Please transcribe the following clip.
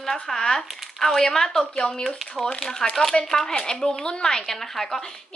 นะคะอายาม่าโตเกียว Milk Toast นะคะ ก็เป็นปังแผ่นไอบลูมรุ่นใหม่กันนะคะ ก็